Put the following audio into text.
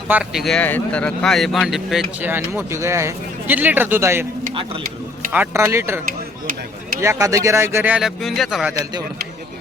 Party गाय आहे, तर काय भांडी पेजची आणि मोठी गाय आहे. किती लिटर दूध आहे? 18 लिटर. 18 लिटर. एखादं गिराय घरी आल्या पिऊन द्यायचा का त्याला तेवढं?